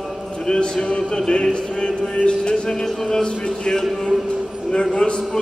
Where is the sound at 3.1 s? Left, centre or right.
Left.